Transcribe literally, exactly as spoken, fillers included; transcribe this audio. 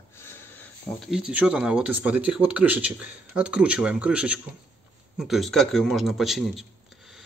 Вот, и течет она вот из-под этих вот крышечек. Откручиваем крышечку. Ну, то есть, как ее можно починить?